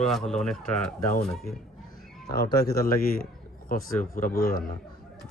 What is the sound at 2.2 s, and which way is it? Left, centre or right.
A man's voice, left.